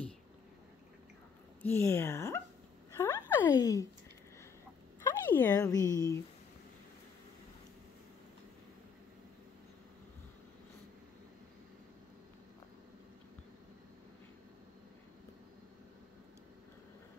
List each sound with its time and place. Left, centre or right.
1.6 s speech: centre
5.2 s speech: centre